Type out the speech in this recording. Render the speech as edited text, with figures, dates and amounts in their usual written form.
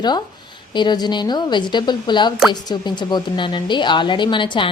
ఈరోజు నేను వెజిటేబుల్ పులావ్ చేసి చూపించబోతున్నానండి. ఆల్రెడీ మన